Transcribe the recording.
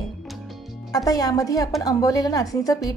आता यामध्ये आपण आंबवलेलं नाचणीचं पीठ.